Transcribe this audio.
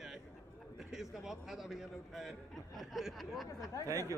इसका बहुत फायदा भैया ने उठाया है। Thank you.